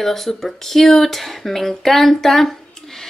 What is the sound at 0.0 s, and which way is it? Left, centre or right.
Speech, centre.